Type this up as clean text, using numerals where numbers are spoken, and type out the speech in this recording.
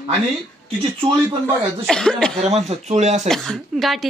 आणि तिची चोळी पण बघा, जशी जुन्या म्हाताऱ्या माणसात चोळी असायची. गाठी.